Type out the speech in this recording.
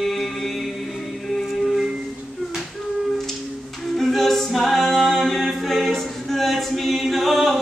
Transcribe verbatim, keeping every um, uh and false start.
The smile on your face lets me know.